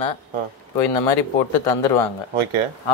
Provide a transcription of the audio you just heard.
இப்போ இந்த மாதிரி போட்டு தந்துடுவாங்க. ஓகே.